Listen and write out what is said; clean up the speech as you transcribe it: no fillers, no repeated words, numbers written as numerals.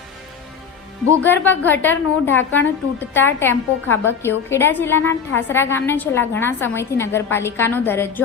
ભૂગર્ભ ગટરનું ઢાંકણ તૂટતા ટેમ્પો ખાબક્યો. ખેડા જિલ્લાના ઠાસરા ગામને છેલ્લા ઘણા સમયથી નગરપાલિકાનો દરજ્જો.